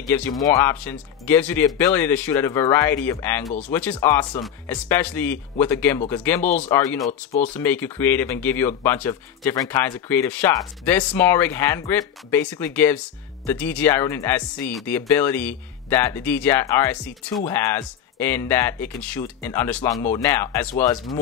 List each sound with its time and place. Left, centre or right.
0.1 s speech: centre